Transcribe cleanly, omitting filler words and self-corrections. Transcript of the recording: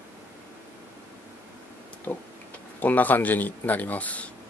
と、こんな感じになります。